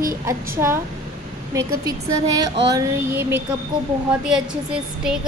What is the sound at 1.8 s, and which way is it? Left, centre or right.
A woman's voice, centre.